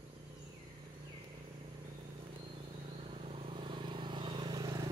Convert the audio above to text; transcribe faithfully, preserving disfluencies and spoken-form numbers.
(no speech)